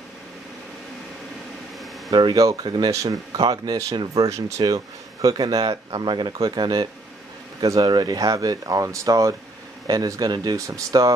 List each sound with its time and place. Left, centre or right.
2.0 s speech: right
2.6 s speech: right
2.9 s speech: right
3.3 s speech: right
4.3 s speech: right
4.6 s speech: right
10.7 s speech: right